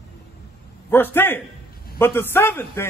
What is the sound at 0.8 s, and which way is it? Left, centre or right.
A man's voice, centre.